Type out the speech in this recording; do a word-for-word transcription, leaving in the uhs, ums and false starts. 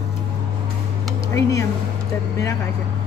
ꯑꯩꯅ ꯌꯥꯝ ꯕꯦꯔꯥ ꯀꯥꯏꯁꯦ꯫